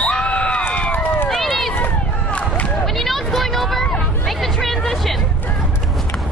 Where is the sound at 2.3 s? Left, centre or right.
Left.